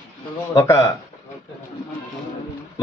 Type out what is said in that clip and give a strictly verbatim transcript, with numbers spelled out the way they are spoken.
ఒక.